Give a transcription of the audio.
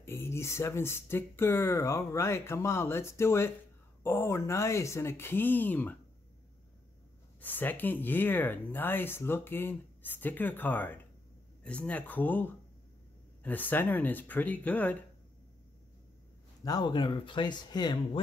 87 sticker. All right, come on, let's do it. Oh, nice, and Akeem. Second year, nice looking sticker card. Isn't that cool? And the centering is pretty good. Now we're going to replace him with